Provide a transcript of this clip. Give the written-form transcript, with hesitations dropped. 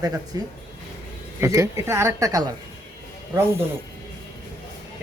দেখাচ্ছি। এই যে এটা আরেকটা কালার, রংধনু।